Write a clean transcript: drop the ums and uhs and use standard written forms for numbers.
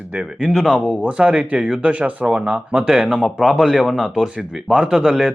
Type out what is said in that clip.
ಇಂದು ನಾವು ಹೊಸ ರೀತಿಯ ಯುದ್ಧಶಾಸ್ತ್ರವನ್ನ ಮತ್ತೆ ನಮ್ಮ ಪ್ರಾಬಲ್ಯವನ್ನ ತೋರಿಸಿದ್ವಿ. ಭಾರತದಲ್ಲೇ.